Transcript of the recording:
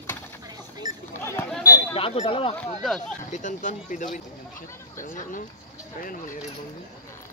Gago, dalawa. Udas. Kitantan, pidawin. Kaya nga, no? Kaya naman i-rebound yun.